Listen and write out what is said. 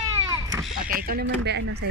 Okay, ikaw naman ba? Ano sa'yo?